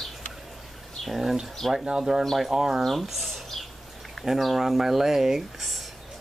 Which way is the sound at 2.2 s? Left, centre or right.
Centre.